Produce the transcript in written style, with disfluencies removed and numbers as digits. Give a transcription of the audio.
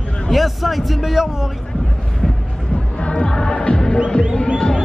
Yes, c'est le meilleur, mon Henri.